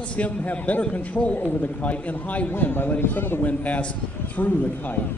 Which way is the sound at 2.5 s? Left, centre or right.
Left.